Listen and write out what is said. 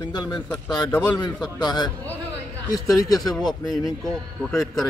Single मिल सकता है, double मिल सकता है। इस तरीके से वो अपनी इनिंग को रोटेट करें।